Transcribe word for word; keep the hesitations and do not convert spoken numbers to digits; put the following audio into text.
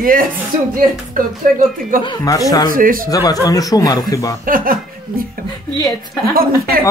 Jezu, dziecko, czego ty go Marshall, uczysz? Zobacz, on już umarł chyba. Nie. On nie.